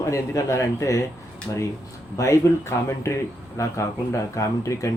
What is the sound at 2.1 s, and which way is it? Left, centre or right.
Speech, left.